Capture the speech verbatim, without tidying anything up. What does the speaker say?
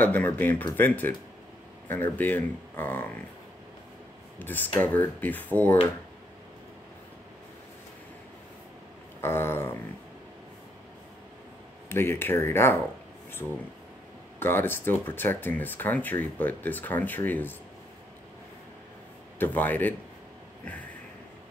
Of them are being prevented, and they're being um, discovered before um, they get carried out. So God is still protecting this country, but this country is divided.